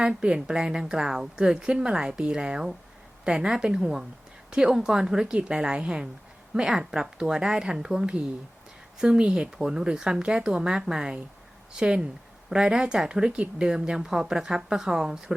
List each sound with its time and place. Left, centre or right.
0.0 s a woman's voice: centre